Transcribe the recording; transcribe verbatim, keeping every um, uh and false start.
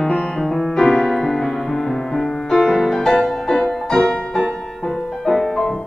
(no speech)